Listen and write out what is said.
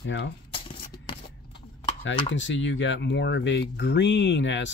Now you can see you got more of a green as